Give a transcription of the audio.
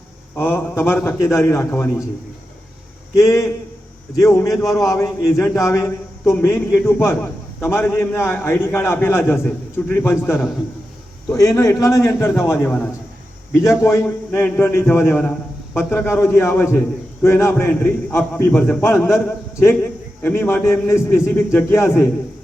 તમારે તકેદારી રાખવાની છે કે જે ઉમેદવારો આવે, એજન્ટ આવે, તો મેઇન ગેટ ઉપર તમારે જે એમને આઈડી કાર્ડ આપેલા જ હશે ચૂંટણી પંચ તરફથી, તો એને એટલાને જ એન્ટર થવા દેવાના છે, બીજા કોઈને એન્ટર નહીં થવા દેવાના. પત્રકારો જે આવે છે તો એને આપણે એન્ટ્રી આપવી પડશે, પણ અંદર છેક એમની માટે એમને સ્પેસિફિક જગ્યા હશે.